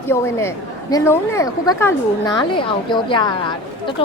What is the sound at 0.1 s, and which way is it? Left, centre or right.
A woman's voice, centre.